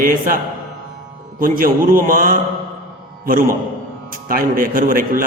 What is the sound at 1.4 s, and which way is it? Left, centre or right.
A man's voice, right.